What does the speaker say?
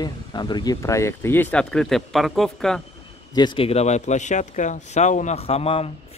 На другие проекты. Есть открытая парковка, детская игровая площадка, сауна, хамам.